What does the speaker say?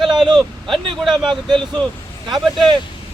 అన్నీ కూడా మాకు తెలుసు. కాబట్టి.